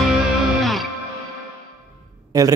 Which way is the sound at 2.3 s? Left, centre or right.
Right.